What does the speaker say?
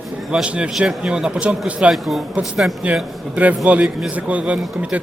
Właśnie w sierpniu, na początku strajku, podstępnie, wbrew woli Międzyzakładowemu Komitetowi.